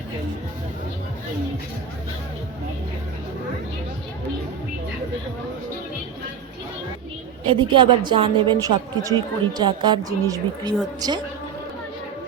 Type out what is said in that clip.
এদিকে আবার যা নেবেন সব কিছুই 20 টাকার জিনিস বিক্রি হচ্ছে।